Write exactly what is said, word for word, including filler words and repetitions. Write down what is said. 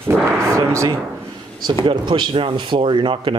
Flimsy. So if you gotta push it around the floor, you're not gonna.